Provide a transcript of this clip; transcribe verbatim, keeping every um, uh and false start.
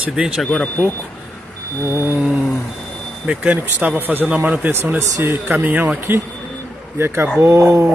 Acidente agora há pouco, um mecânico estava fazendo a manutenção nesse caminhão aqui e acabou.